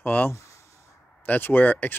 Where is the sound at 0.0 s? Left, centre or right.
Left.